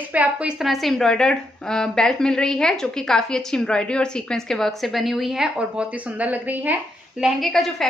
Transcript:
इस पे आपको इस तरह से एम्ब्रॉयडर्ड बेल्ट मिल रही है जो कि काफी अच्छी एम्ब्रॉयडरी और सीक्वेंस के वर्क से बनी हुई है और बहुत ही सुंदर लग रही है। लहंगे का जो